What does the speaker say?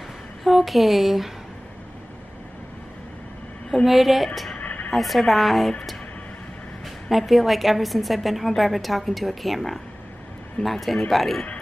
Okay. I made it. I survived. And I feel like ever since I've been home, I've been talking to a camera, not to anybody.